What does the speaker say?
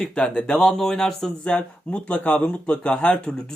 Gerçekten de devamlı oynarsanız eğer mutlaka ve mutlaka her türlü.